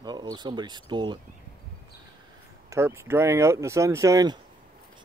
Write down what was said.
Uh-oh, somebody stole it. Tarp's drying out in the sunshine.